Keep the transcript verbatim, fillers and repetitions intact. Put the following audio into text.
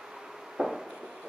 (no speech)